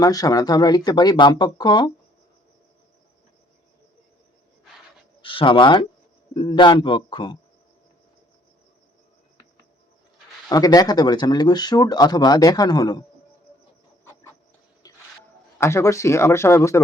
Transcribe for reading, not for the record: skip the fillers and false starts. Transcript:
মান সমান, অথবা আমরা লিখতে পারি বাম পক্ষ সমান ডান পক্ষ। আমাকে দেখাতে বলেছে, আমরা লিখব শুড অথবা দেখানো হলো। আশা করছি আমরা সবাই বুঝতে।